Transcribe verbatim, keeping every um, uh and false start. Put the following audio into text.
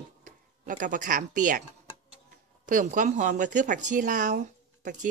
แล้วก็มะขามเปียก เพิ่มความหอมก็คือผักชีลาวผักชี